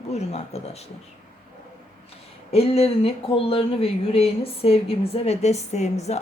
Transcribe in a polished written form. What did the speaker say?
Buyurun arkadaşlar. Ellerini, kollarını ve yüreğini sevgimize ve desteğimize.